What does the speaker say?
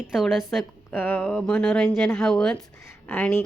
थोडंसं मनोरंजन हवंच आणि.